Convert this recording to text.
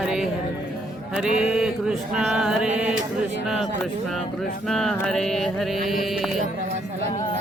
Hare Hare, Hare Krishna Hare Krishna Krishna Krishna Hare Hare.